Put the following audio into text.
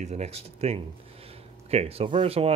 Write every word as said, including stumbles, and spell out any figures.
The next thing. Okay, so first I want